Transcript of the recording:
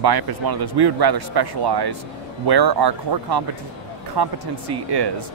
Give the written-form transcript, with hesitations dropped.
Biamp is one of those. We would rather specialize where our core competency is.